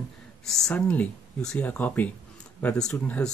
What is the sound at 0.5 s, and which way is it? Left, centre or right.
Speech, centre.